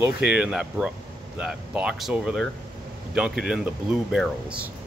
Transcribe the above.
Located in that box over there. You dunk it in the blue barrels.